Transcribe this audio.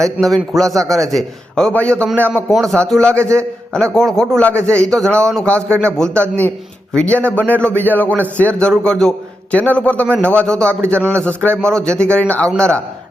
નવીન ખુલાસા કરે છે. હવે ભાઈઓ, તમને આમાં કોણ સાચું લાગે છે અને કોણ ખોટું લાગે છે એ તો જણાવવાનું ખાસ કરીને ભૂલતા જ નહીં. વિડીયોને બને એટલો બીજા લોકોને શેર જરૂર કરજો. ચેનલ ઉપર તમે નવા છો તો આપણી ચેનલને સબસ્ક્રાઈબ મારો, જેથી કરીને આવનારા